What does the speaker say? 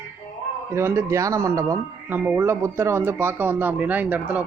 இது வந்து தியான மண்டபம். நம்ம உள்ள புத்தரை வந்து பார்க்க வந்தோம் அப்படின்னா இந்த இடத்துல.